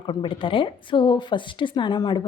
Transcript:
ಬಿಡ್ತಾರೆ. So first ಸ್ನಾನ ಮಾಡಿ.